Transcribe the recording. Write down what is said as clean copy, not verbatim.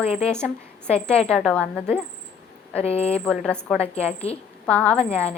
ഏകദേശം സെറ്റായിട്ടാട്ടോ വന്നത്. ഒരേപോലെ ഡ്രസ് കോഡൊക്കെ ആക്കി. പാവം ഞാൻ.